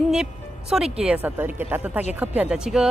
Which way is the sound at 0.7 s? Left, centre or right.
Centre.